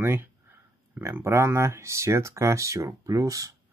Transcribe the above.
Мембрана, сетка, сюрплюс.